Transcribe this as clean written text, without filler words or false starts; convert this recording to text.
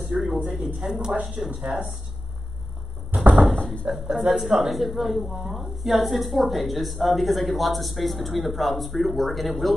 Year, you will take a 10-question test. That's coming. Is it really long? Yeah, it's 4 pages because I give lots of space between the problems for you to work, and it will